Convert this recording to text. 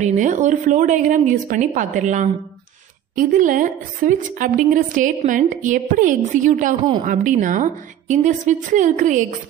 அப்படின்னு ஒரு flow diagram use பண்ணி பார்த்துடலாம். இதில் ஸ்விட்ச் அப்படிங்கிற ஸ்டேட்மெண்ட் எப்படி எக்ஸிக்யூட் ஆகும் அப்படின்னா, இந்த ஸ்விட்சில் இருக்கிற எக்ஸ்.